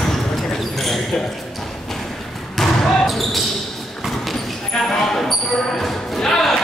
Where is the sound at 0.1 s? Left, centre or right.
Centre.